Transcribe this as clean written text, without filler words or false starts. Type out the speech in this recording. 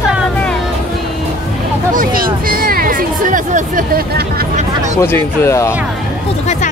不行吃了，不行吃了，是不是？不行吃啊！肚子快炸。